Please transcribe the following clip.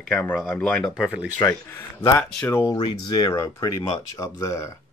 Camera, I'm lined up perfectly straight. That should all read zero pretty much up there.